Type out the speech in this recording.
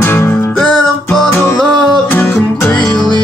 Then I'm gonna love you completely.